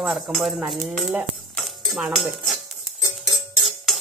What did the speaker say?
വറുക്കുമ്പോൾ ഒരു നല്ല മണം വരും.